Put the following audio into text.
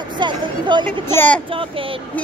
Upset that you thought you could take the dog in.